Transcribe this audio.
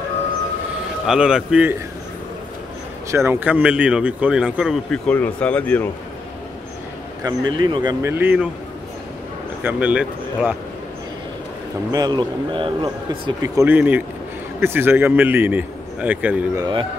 Allora qui c'era un cammellino piccolino, ancora più piccolino, sta là dietro. Cammellino, cammellino, il cammelletto, là. Cammello, cammello, questi sono piccolini, questi sono i cammellini, carini però, eh.